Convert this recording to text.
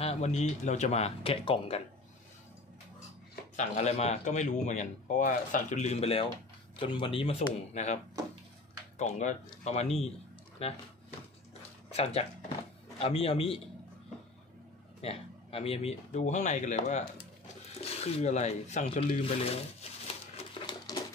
วันนี้เราจะมาแกะกล่องกัน สั่งอะไรมาก็ไม่รู้เหมือนกัน เพราะว่าสั่งจนลืมไปแล้ว จนวันนี้มาส่งนะครับ กล่องก็ประมาณนี้นะ สั่งจาก อามิอามิ เนี่ยอามิอามิดูข้างในกันเลยว่า คืออะไรสั่งจนลืมไปแล้ว